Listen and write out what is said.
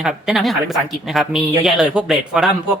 นะครับแนะนำให้หาเป็นภาษาอังกฤษนะครับ มีเยอะแยะเลยพวก Blade Forum พวก